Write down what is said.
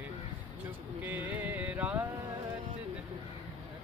चुपके रात दिन।